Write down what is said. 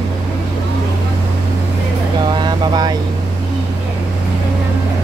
Go 啊，拜拜。